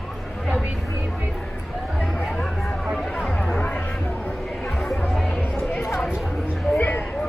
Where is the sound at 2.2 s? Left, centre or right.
Centre.